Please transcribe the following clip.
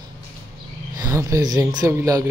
यहाँ पे जिंक से भी लग।